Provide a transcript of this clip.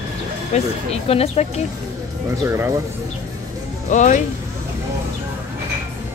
Pues, ¿y con esta aquí? ¿Con esa graba? Hoy.